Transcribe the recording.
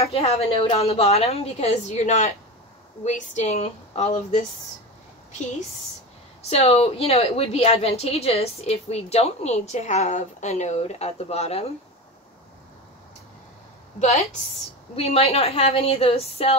Have to have a node on the bottom because you're not wasting all of this piece. So, you know, it would be advantageous if we don't need to have a node at the bottom. But we might not have any of those cells.